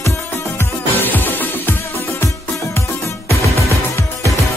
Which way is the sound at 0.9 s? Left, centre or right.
Left.